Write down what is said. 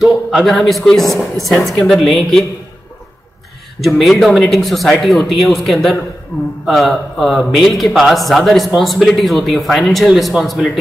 तो अगर हम इसको इस सेंस के अंदर लें कि जो male dominating society होती है उसके अंदर मेल के पास ज़्यादा रिस्पॉन्सिबिलिटीज होती है, फाइनेंशियल रिस्पॉन्सिबिलिटी।